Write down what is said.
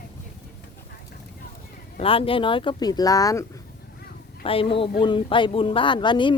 ร้านยายน้อยก็ปิดร้าน ไปโมบุญไปบุญบ้านวันนี้